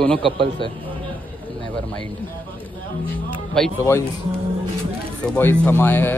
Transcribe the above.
दोनों कपल्स है, never mind भाई। तो बॉयज हम आए हैं।